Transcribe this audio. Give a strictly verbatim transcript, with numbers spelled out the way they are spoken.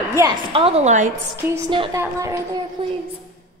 Yes, all the lights. Can you snap that light right there, please?